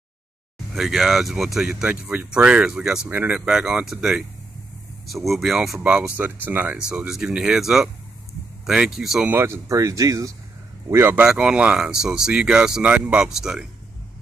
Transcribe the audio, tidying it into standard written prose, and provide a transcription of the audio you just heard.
Hey guys, just want to tell you thank you for your prayers. We got some internet back on today. So we'll be on for Bible study tonight. So just giving you a heads up. Thank you so much and praise Jesus. We are back online. So see you guys tonight in Bible study.